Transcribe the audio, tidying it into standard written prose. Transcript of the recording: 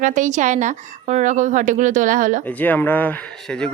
তাকাতেই চায় না, কোনো রকম ফটোগুলো তোলা হলো। এই যে আমরা সেজে।